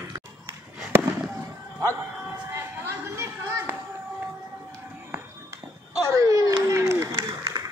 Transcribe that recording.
अरे।